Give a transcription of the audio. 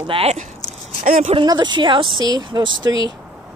That. And then put another treehouse, see, those three.